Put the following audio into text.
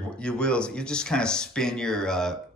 You just kind of spin your